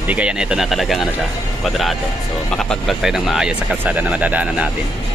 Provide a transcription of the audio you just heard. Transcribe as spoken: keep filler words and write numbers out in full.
Hindi kaya na ito na talagang ano siya, kwadrado. So makapag-vlog tayo ng maayos sa kalsada na madadaanan natin.